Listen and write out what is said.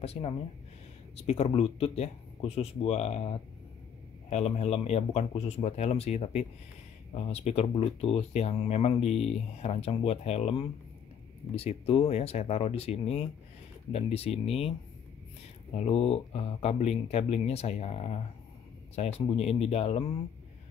Sih namanya, speaker Bluetooth ya, khusus buat helm-helm ya, bukan khusus buat helm sih, tapi speaker Bluetooth yang memang dirancang buat helm di situ ya. Saya taruh di sini dan di sini. Lalu cablingnya saya sembunyiin di dalam.